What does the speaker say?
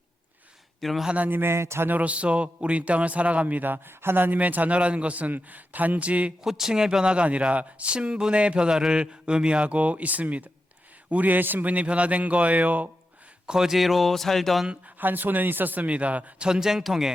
여러분, 하나님의 자녀로서 우리 이 땅을 살아갑니다. 하나님의 자녀라는 것은 단지 호칭의 변화가 아니라 신분의 변화를 의미하고 있습니다. 우리의 신분이 변화된 거예요. 거지로 살던 한 소년이 있었습니다. 전쟁통에.